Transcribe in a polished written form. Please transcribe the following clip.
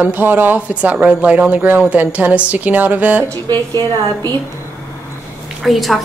REMPOD off. It's that red light on the ground with the antenna sticking out of it. Could you make it beep? Are you talking?